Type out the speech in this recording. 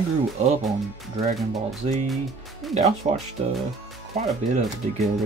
I grew up on Dragon Ball Z. Me and Dallas watched quite a bit of it together.